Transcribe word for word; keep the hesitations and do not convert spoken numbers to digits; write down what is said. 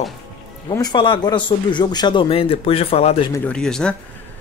Vamos falar agora sobre o jogo Shadow Man, depois de falar das melhorias, né?